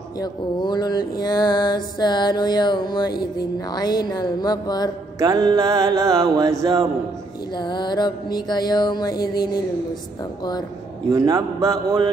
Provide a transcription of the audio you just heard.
Yaqulul insanu yawma idzin ainal mafar. Kalla la wazar. Ila rabbika yawma idzinil mustaqar. Yunabba'ul.